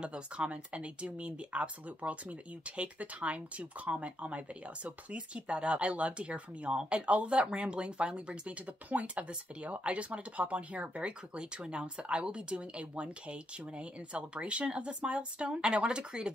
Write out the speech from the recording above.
Of those comments, and they do mean the absolute world to me that you take the time to comment on my video. So please keep that up. I love to hear from y'all. And all of that rambling finally brings me to the point of this video. I just wanted to pop on here very quickly to announce that I will be doing a 1K Q&A in celebration of this milestone. And I wanted to create a